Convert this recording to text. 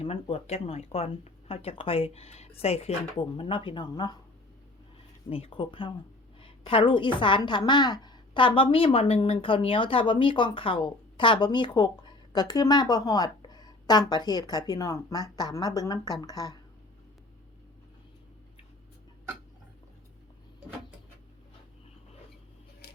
มันอวบจักหน่อยก่อนเราจะค่อยใส่เครื่องปรุงมันเนาะพี่น้องเนาะ นี่ครกเฮา ถ้าลูกอีสานถ้ามาถ้าบ่มีหม้อนึ่งนึ่งข้าวเหนียว ถ้าบ่มีกองข้าวถ้าบ่มีครกก็คือมาบ่ฮอดต่างประเทศค่ะพี่น้องมาตามมาเบิ่งนำกันค่ะ